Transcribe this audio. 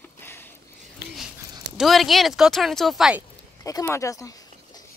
Do it again, it's gonna turn into a fight. Hey, come on, Justin.